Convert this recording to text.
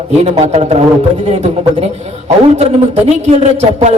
ಏನು ಮಾತಾಡ್ತಾರೆ ಅವರು ಪ್ರತಿದಿನ ತಿಳ್ಕೊಂಡ್ ಬರ್ತೀನಿ. ಅವ್ರ ತರ ನಿಮಗೆ ದನಿ ಕೇಳಿದ್ರೆ ಚಪ್ಪಾಳೆ.